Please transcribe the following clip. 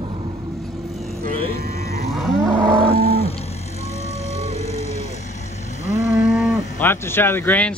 I have to show the grand.